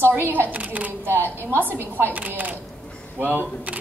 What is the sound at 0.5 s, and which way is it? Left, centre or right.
Speech, right.